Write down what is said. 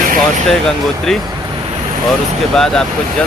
पहुँचते हैं गंगोत्री और उसके बाद आपको जल्द।